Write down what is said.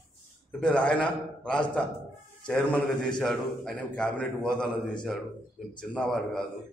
చెప్పేది ఆయన రాష్ట్ర చైర్మన్గా చేశాడు, ఆయన క్యాబినెట్ హోదాలో చేశాడు, మేము చిన్నవాడు కాదు.